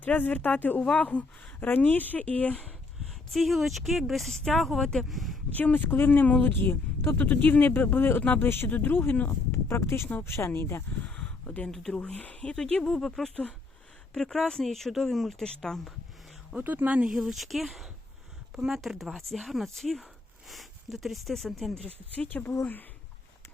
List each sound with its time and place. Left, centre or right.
0.0 s speech: left
1.6 s speech: left
3.2 s speech: centre
5.5 s speech: left
8.7 s speech: left
9.6 s speech: left
11.0 s a sound: left
11.4 s speech: left
11.7 s speech: centre
11.9 s speech: left
16.7 s speech: right
17.2 s speech: centre
18.5 s speech: centre
22.3 s speech: left